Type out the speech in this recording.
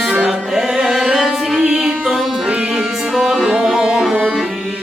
Терен цвітом близько до води.